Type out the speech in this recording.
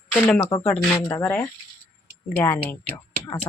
ഇതുണ്ട് നമുക്കൊക്കെ ഇടുന്ന എന്താ പറയുക, ഗ്രാനൈറ്റോ ആ.